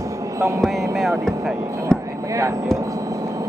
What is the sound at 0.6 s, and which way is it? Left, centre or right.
Speech, centre.